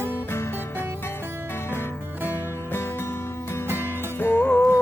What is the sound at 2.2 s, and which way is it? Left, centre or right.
Music, left.